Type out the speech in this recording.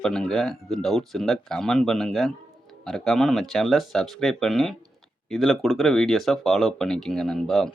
பண்ணுங்கள். இது டவுட்ஸ் இருந்தால் கமெண்ட் பண்ணுங்கள். மறக்காமல் நம்ம சேனலை சப்ஸ்கிரைப் பண்ணி இதில் கொடுக்குற வீடியோஸை ஃபாலோ பண்ணிக்கோங்க நண்பா.